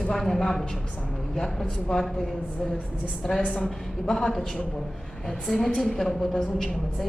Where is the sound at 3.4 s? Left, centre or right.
Left.